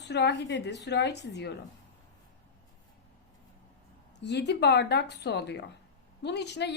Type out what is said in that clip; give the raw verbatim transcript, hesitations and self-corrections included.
Sürahi dedi. Sürahi çiziyorum. yedi bardak su alıyor. Bunun içine